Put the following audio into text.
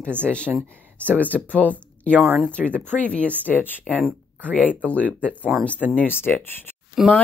Position so as to pull yarn through the previous stitch and create the loop that forms the new stitch. My